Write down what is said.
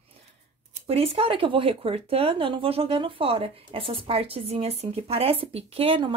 Por isso que a hora que eu vou recortando, eu não vou jogando fora essas partezinhas assim, que parece pequeno,